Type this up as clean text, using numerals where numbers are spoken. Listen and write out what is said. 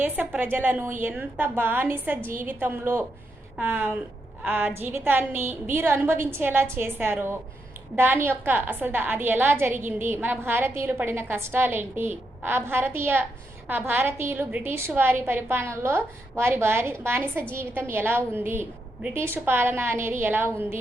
దేశ ప్రజలను ఎంత బానిస జీవితంలో ఆ జీవితాన్ని వీరు అనుభవించేలా చేశారో, దాని యొక్క అసలు అది ఎలా జరిగింది, మన భారతీయులు పడిన కష్టాలేంటి, ఆ భారతీయులు బ్రిటిష్ వారి పరిపాలనలో వారి బానిస జీవితం ఎలా ఉంది, బ్రిటిష్ పాలన అనేది ఎలా ఉంది.